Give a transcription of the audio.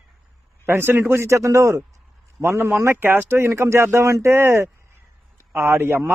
Pension ఇంటికి వచ్చి ఇచ్చేస్తుండేవారు. మొన్న మొన్న క్యాస్ట్ ఇన్కమ్ చేద్దామంటే ఆడి అమ్మ.